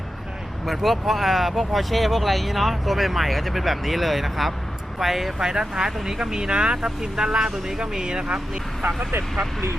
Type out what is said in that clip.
ใช่ เหมือนพวกพอเช่พวกอะไรอย่างงี้เนาะตัวใหม่ๆก็จะเป็นแบบนี้เลยนะครับ ไฟด้านท้ายตรงนี้ก็มีนะ ทับทิมด้านล่างตรงนี้ก็มีนะครับนี่ สาม step ครับหรี่